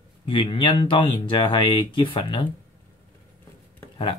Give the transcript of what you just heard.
原因當然就係 given 啦，係啦。